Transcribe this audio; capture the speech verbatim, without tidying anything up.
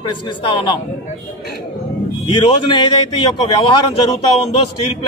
ప్రశ్నిస్తా ఉన్నాం. ఈ రోజున ఏదైతే ఈ యొక్క వ్యవహారం జరుగుతా ఉందో స్టీల్ ప్లాంట్.